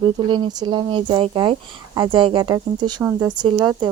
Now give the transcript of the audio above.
তুলে নিচ্ছিলাম এই জায়গায়। আর জায়গাটা কিন্তু সুন্দর ছিল। তো।